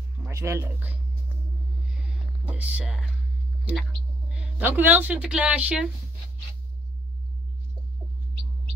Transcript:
Maar is wel leuk. Dus, nou. Dank u wel, Sinterklaasje.